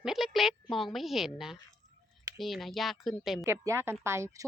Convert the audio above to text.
เม็ดเล็ก ๆ มองไม่เห็นนะ นี่นะหญ้าขึ้นเต็ม เก็บหญ้ากันไป